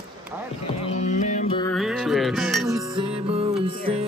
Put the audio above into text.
Cheers.